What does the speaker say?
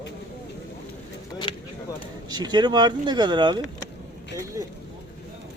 Böyle bir küp var. Şekeri Mardin ne kadar abi? 50.